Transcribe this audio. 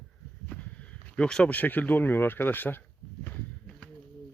Yoksa bu şekilde olmuyor arkadaşlar.